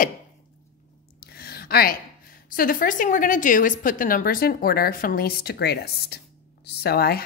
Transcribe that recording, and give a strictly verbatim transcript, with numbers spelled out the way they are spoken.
All right, so the first thing we're gonna do is put the numbers in order from least to greatest. So I